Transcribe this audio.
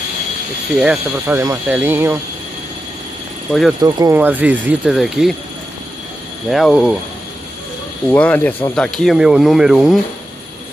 Fiesta para fazer martelinho. Hoje eu tô com umas visitas aqui, né? O Anderson tá aqui, o meu número 1.